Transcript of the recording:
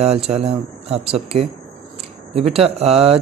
हाल चाल है आप सबके? ये बेटा आज।